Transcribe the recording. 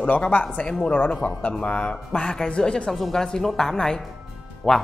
Đó các bạn sẽ mua đâu đó được khoảng tầm 3 cái rưỡi chiếc Samsung Galaxy Note 8 này. Wow.